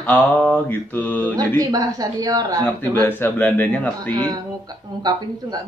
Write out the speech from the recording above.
Oh gitu. Ngerti Jadi bahasa dia orang. Ngerti bahasa Belandanya ngerti. Ngungkapin itu nggak.